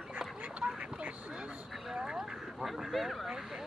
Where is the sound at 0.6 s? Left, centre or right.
Right.